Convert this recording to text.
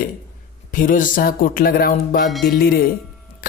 Firoz Shah Kotla ground ବା ଦିଲ୍ଲୀରେ।